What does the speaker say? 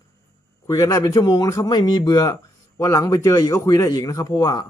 คุยกันได้เป็นชั่วโมงนะครับ ไม่มีเบื่อวันหลังไปเจออีกก็คุยได้อีกนะครับ เพราะว่า